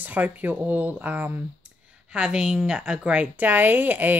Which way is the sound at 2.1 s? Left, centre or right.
Centre.